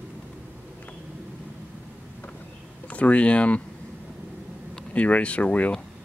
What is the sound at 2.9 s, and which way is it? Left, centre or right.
Speech, left.